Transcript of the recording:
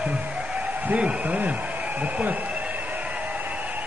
Sí, está bien. Después.